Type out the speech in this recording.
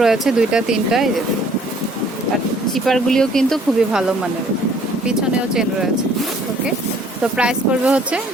রয়েছে দুইটা তিনটা, এই যে। আর চিপারগুলিও কিন্তু খুবই ভালো মানের, পিছনেও চেন রয়েছে। ওকে, তো প্রাইস পড়বে হচ্ছে?